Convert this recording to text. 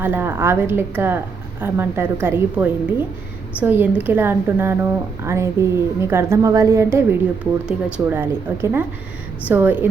అలా ఆవిరి లెక్క ఏమంటారు కరిగిపోయింది. సో ఎందుకు ఇలా అంటున్నాను అనేది మీకు అర్థం అవ్వాలి అంటే వీడియో పూర్తిగా చూడాలి, ఓకేనా? సో.